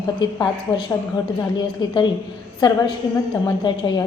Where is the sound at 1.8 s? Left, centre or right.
Centre.